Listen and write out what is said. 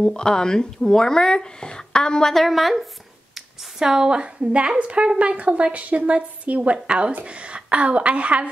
warmer weather months. So that is part of my collection. Let's see what else. Oh, I have